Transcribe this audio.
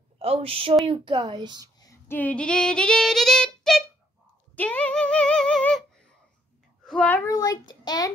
I'll show you guys. Whoever liked and